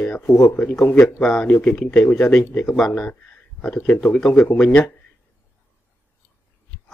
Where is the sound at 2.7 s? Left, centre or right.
Centre.